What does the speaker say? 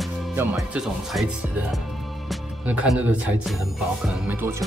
要买这种材质的，那看这个材质很薄，可能没多久。